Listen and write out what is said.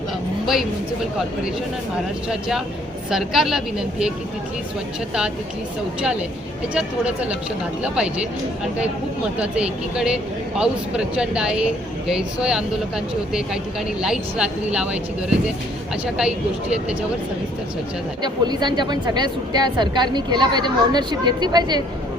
Mumbai municipal corporation आणि महाराष्ट्राच्या सरकारला विनंती आहे की तिथली स्वच्छता, तिथली शौचालय याच्यात थोडंसं लक्ष घातलं पाहिजे, कारण काही खूप महत्त्वाचं आहे. एकीकडे पाऊस प्रचंड आहे, गैरसोय आंदोलकांची होते, काही ठिकाणी लाईट्स रात्री लावायची गरज आहे, अशा काही गोष्टी आहेत, त्याच्यावर सविस्तर चर्चा झाली. त्या पोलिसांच्या पण सगळ्या सुट्ट्या सरकारने केल्या पाहिजे, ओनरशिप घेतली पाहिजे.